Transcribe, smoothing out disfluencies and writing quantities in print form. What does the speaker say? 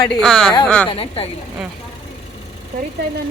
Connect ಆಗಿಲ್ಲ. ಕರಿತಾ ಇಲ್ಲ.